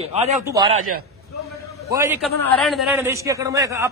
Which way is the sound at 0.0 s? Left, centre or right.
Centre.